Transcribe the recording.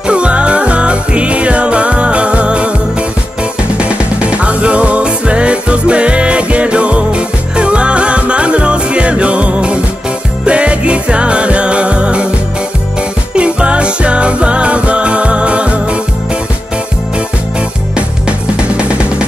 La pirava Andro sveto zmegelom, la man rozgelom, pe gitara in pasha baba.